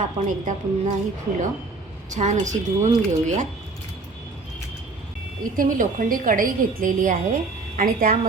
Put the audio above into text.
आपण एकदा पुन्हा ही फुलं छान अशी धुवून घेऊयात. इथे मी लोखंडी कढई घेतलेली आहे आणि त्यामध्ये.